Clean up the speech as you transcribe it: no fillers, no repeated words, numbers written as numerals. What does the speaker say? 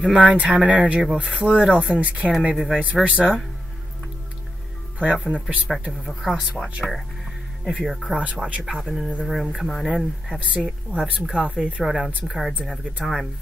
Keep in mind, time and energy are both fluid. All things can and maybe vice versa. Play out from the perspective of a crosswatcher. If you're a crosswatcher popping into the room, come on in, have a seat, we'll have some coffee, throw down some cards, and have a good time.